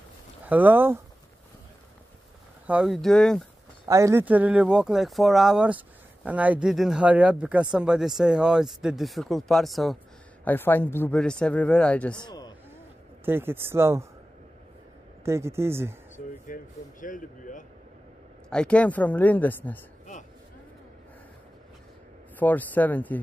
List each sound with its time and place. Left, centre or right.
0.5 s speech: centre
2.6 s speech: centre
3.8 s speech: centre
12.2 s a sound: centre
13.2 s speech: centre
15.2 s speech: centre
16.4 s speech: left
18.5 s speech: centre
22.4 s speech: centre